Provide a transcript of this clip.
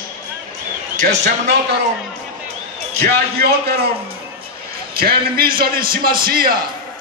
Και σεμνότερον και αγιότερον και εν μείζονη σημασία.